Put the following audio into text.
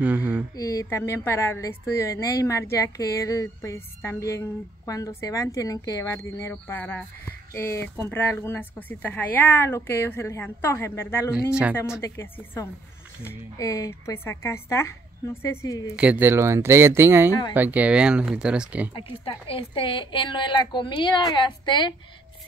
Y también para el estudio de Neymar, ya que él pues también cuando se van tienen que llevar dinero para comprar algunas cositas allá, lo que ellos se les antoje, en verdad los niños sabemos de que así son. Sí. Pues acá está, no sé si... Que te lo entregue Tim ahí, para que vean los suscriptores que... Aquí está, en lo de la comida gasté